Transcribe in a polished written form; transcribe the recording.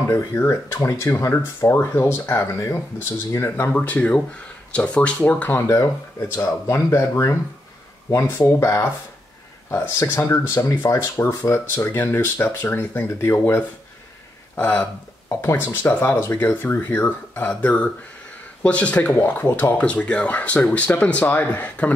Condo here at 2200 Far Hills Avenue. This is unit number 2. It's a first floor condo. It's a one bedroom, one full bath, 675 square foot. So again, no steps or anything to deal with. I'll point some stuff out as we go through here. Let's just take a walk. We'll talk as we go. So we step inside, coming